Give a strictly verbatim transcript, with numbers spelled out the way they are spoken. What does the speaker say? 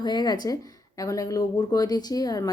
হয়ে গেছে, এখন এগুলো উবুর করে দিয়েছি। আর।